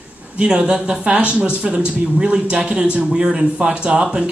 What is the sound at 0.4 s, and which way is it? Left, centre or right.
A man's voice, centre.